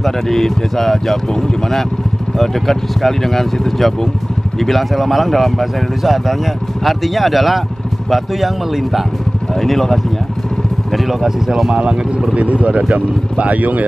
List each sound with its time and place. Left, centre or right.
0.0 s speech: centre
9.6 s speech: centre
10.9 s vehicle: centre
11.2 s speech: centre
11.7 s speech: right
12.4 s speech: right